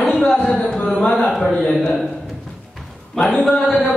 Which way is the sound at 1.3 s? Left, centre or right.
Centre.